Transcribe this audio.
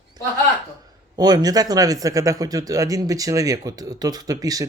Багато. Ой, мне так нравится, когда хоть вот один бы человек, вот тот, кто пишет.